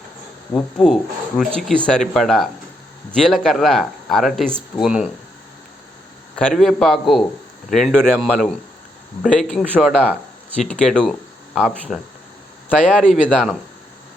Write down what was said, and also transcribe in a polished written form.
ఉప్పు రుచికి సరిపడా, జీలకర్ర అర టీ స్పూను, కరివేపాకు 2 రెమ్మలు, బేకింగ్ సోడా చిటికెడు ఆప్షనల్. తయారీ విధానం.